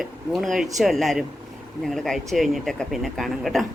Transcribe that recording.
ഊണ് കഴിച്ചോ എല്ലാവരും? ഞങ്ങൾ കഴിച്ചു കഴിഞ്ഞിട്ടൊക്കെ പിന്നെ കാണാം കേട്ടോ.